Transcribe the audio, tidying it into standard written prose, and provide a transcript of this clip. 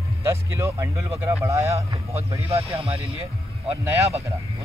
10 kilo अंडुल बकरा बढ़ाया तो बहुत बड़ी बात है हमारे लिए। और नया बकरा।